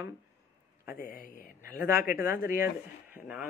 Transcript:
அது நல்லதா கெட்டதான் தெரியாது. நான்.